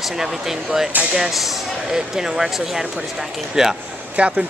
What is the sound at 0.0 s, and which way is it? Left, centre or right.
Speech, centre.